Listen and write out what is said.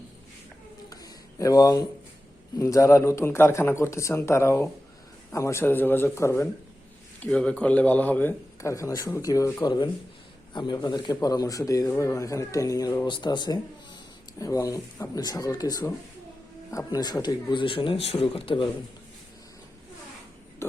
এবং যারা নতুন কারখানা করতে চান তারাও আমার সাথে যোগাযোগ করবেন, কিভাবে করলে ভালো হবে, কারখানা শুরু কিভাবে করবেন আমি আপনাদেরকে পরামর্শ দিয়ে দেবো। এবং এখানে ট্রেনিংয়ের ব্যবস্থা আছে এবং আপনি সকল কিছু আপনি সঠিক বুঝে শুনে শুরু করতে পারবেন। তো।